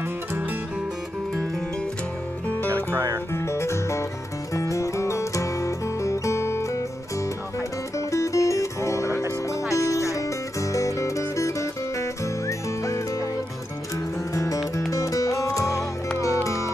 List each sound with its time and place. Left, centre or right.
2.7 s music: right
3.3 s music: left
8.1 s music: left
14.3 s music: left